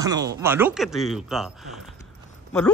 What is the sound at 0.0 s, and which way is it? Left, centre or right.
Speech, centre.